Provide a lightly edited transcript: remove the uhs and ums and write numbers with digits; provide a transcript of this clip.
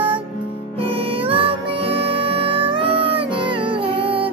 He loved me ere I knew him.